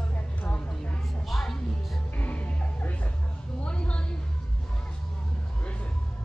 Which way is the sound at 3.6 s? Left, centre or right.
Left.